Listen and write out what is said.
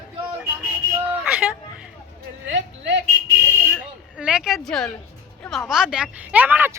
লেকের ঝোল। এ বাবা দেখ, এ মানে।